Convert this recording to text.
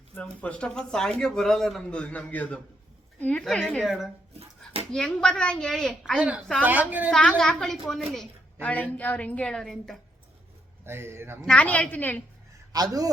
ನಮ್ first of all ಸಾಂಗೇ ಬರಲ್ಲ ನಮ್ದು, ನಮ್ಗೆ ಅದು. ನಾನ್ ಹೆಂಗೆ ಹೇಳೋಣ? ಹೆಂಗ್ ಬರ್ತದ ಹಂಗ್ ಹೇಳಿ. ಅಲ್ಲಿ song song ಹಾಕೊಳ್ಳಿ ಫೋನಲ್ಲಿ, ಅವ್ರ ಹೆಂಗ್ ಹೇಳೋರೆ ಅಂತ. ಅಯ್ಯ, ನಾನೇ ಹೇಳ್ತೀನಿ, ಹೇಳಿ. ಅದು.